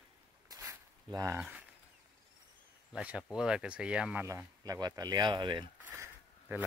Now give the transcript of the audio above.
La chapuda que se llama la guataleada de la.